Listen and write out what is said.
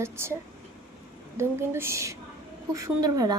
যাচ্ছে একদম কিন্তু খুব সুন্দর ভেড়া।